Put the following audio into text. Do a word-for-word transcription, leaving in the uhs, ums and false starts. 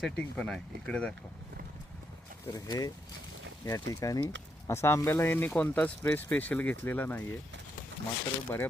Setting पण आहे, इकडे दाखवा. तर हे या ठिकाणी असा आंब्याला यांनी कोणता स्प्रे स्पेशल घेतलेला नाही आहे, मात्र बऱ्या.